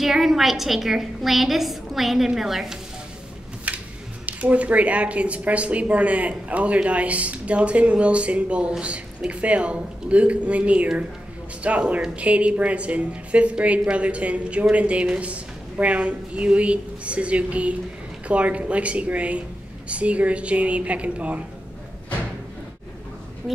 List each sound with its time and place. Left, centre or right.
0.0 s a woman's voice: centre
3.7 s a sound: right
4.3 s a woman's voice: right